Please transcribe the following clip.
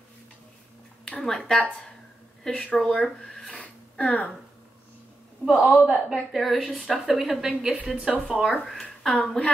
And like that's his stroller. But all of that back there is just stuff that we have been gifted so far. We